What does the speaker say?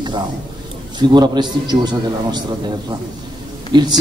Crau, figura prestigiosa della nostra terra. Il